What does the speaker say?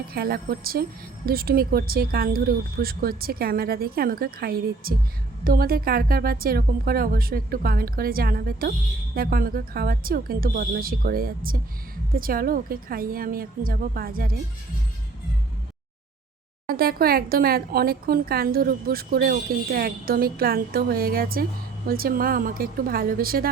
খেলা করছে, দুষ্টুমি করছে, কান ধরে উঠবুস করছে, ক্যামেরা দেখে আমি ওকে খাইয়ে দিচ্ছি। তোমাদের কার কার বাচ্চা এরকম করে অবশ্যই একটু কমেন্ট করে জানাবে তো। দেখো আমি ওকে খাওয়াচ্ছি, ও কিন্তু বদমাশি করে যাচ্ছে। তো চলো ওকে খাইয়ে আমি এখন যাব বাজারে। দেখো একদম অনেকক্ষণ কান ধরে উঠবুস করে ও কিন্তু একদমই ক্লান্ত হয়ে গেছে। বলছে মা আমাকে একটু ভালোবেসে দাও।